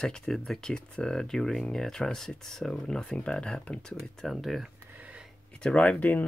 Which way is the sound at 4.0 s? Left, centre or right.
Centre.